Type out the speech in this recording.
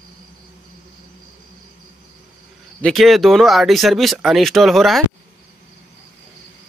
देखिए दोनों RD service uninstall हो रहा है।